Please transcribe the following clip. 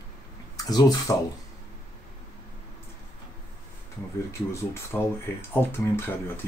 Azul de ftalo. Estão a ver aqui o azul de ftalo é altamente radioativo.